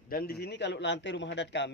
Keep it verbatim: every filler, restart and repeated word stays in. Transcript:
Dan di sini kalau lantai rumah adat kami.